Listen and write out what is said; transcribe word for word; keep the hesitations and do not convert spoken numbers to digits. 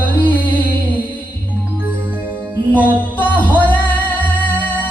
মত হয়ে।